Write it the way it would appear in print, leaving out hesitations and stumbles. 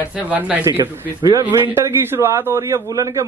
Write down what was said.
से 190 रुपीज। भैया विंटर की शुरुआत हो रही है वुलन के।